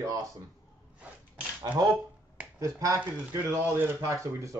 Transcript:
Awesome. I hope this pack is as good as all the other packs that we just